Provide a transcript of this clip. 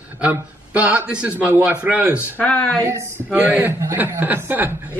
But this is my wife, Rose. Hi. Yes. Yeah.